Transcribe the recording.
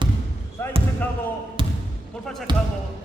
사이드 체크하고 돌파 체크하고.